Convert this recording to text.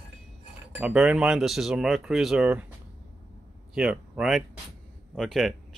Now bear in mind, this is a Mercruiser here, right? Okay,